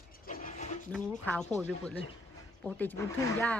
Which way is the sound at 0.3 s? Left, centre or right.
Left.